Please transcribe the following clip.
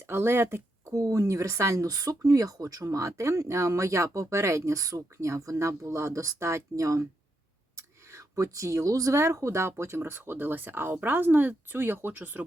Але таку універсальну сукню я хочу мати. Моя попередня сукня, вона була достатньо по тілу зверху, да, потім розходилася А-образно. Цю я хочу зробити.